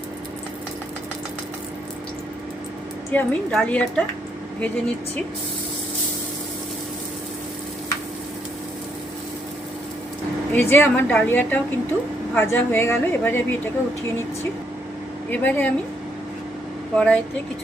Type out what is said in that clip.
আমি ডালিয়াটা ভেজে নিচ্ছি। এই যে আমার ডালিয়াটাও কিন্তু ভাজা হয়ে গেল। এবারে আমি এটাকে উঠিয়ে নিচ্ছি। এবারে আমি কড়াইতে কিছু